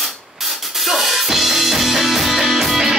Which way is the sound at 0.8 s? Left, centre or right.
Centre.